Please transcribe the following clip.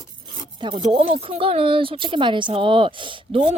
하고 너무 큰 거는 솔직히 말해서 너무.